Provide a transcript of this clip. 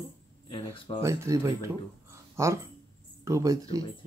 N x power by 3 by 2 or 2 by 3.